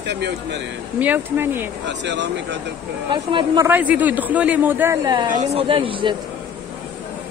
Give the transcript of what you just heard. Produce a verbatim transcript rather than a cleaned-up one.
مية وثمانين. مية وثمانين. سيراميك هذاك. قال لكم هذه المرة يزيدوا يدخلوا les modèles les modèles جدد.